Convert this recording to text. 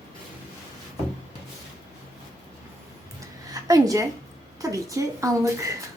Önce tabii ki anlık.